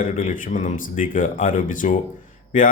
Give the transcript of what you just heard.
ലക്ഷ്യമെന്നും സിദ്ദീഖ് ആരോപിച്ചു.